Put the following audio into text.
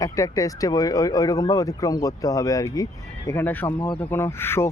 একটা একটা স্টেপ ওই রকমভাবে অতিক্রম করতে হবে আর কি। এখানটা সম্ভবত কোনো শো।